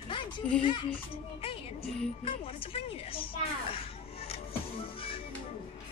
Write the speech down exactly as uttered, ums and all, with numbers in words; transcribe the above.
I'm too fast. And I wanted to bring you this. เก้า